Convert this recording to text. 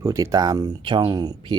ผู้ติดตามช่องพี่